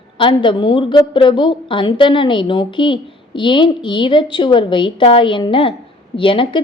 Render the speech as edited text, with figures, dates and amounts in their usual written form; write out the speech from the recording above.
அந்த மூர்க்க பிரபு அந்தணனை நோக்கி, ஏன் ஈரச்சுவர் வைத்தாயென்ன? எனக்கு